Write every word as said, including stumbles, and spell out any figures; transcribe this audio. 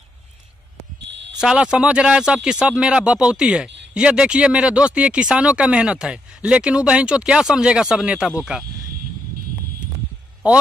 साला समझ रहा है सब कि सब मेरा बपौती है। ये देखिए मेरे दोस्त, ये किसानों का मेहनत है, लेकिन वो बहनचोद क्या समझेगा सब नेता बोका। और।